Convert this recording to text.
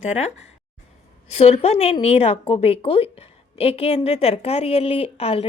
ಥರ ಸ್ವಲ್ಪನೇ ನೀರು ಹಾಕ್ಕೋಬೇಕು, ಏಕೆ ಅಂದರೆ ತರಕಾರಿಯಲ್ಲಿ ಆಲ್ರೆಡಿ.